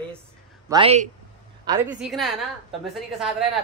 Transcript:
भाई अरबी सीखना है ना तो मिस्री के साथ रहना।